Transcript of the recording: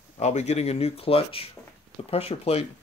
I'll be getting a new clutch. The pressure plate.